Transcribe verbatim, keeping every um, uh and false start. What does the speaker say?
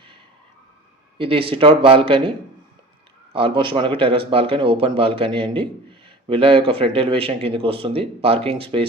ఇది sit-out balcony. Almost మనకు terrace balcony, open balcony అండి. విల్లా యొక్క ఫ్రంట్ ఎలివేషన్ కిందకి వస్తుంది. Parking space.